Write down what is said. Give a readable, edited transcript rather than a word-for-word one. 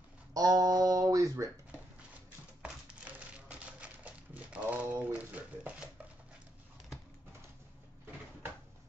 Always rip. You always rip it.